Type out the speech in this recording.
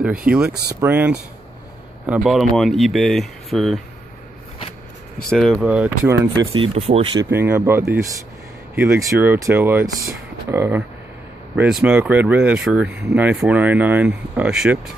They're Helix brand, and I bought them on eBay for, instead of $250 before shipping, I bought these Helix Euro taillights, red smoke, red red for $94.99 shipped.